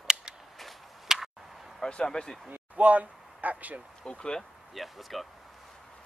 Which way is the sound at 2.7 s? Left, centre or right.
Right.